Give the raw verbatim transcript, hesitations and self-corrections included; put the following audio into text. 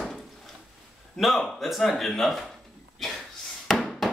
No, that's not good enough.